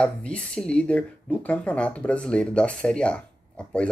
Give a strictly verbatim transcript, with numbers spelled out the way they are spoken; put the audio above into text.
Vice-líder do Campeonato Brasileiro da Série A, após